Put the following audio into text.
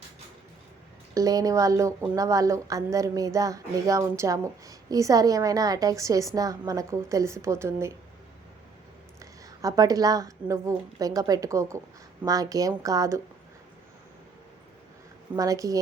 లేనివాళ్ళు, ఉన్నవాళ్ళు అందరి మీద నిఘా ఉంచాము. ఈసారి ఏమైనా అటాక్స్ చేసినా మనకు తెలిసిపోతుంది. అప్పటిలా నువ్వు బెంగ పెట్టుకోకు. మాకేం కాదు. మనకి.